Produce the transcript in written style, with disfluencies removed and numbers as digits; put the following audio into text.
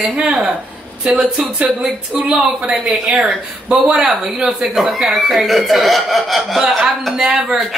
Huh? Took too long for that little Aaron. But whatever, you know what I'm saying? Because I'm kind of crazy too. But I've never